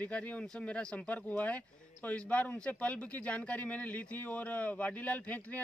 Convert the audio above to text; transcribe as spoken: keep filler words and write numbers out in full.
अधिकारी हैं उनसे मेरा संपर्क हुआ है, तो इस बार उनसे पल्प की जानकारी मैंने ली थी और वाडीलाल फैक्ट्रियाँ।